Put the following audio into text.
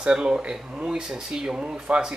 Hacerlo es muy sencillo, muy fácil.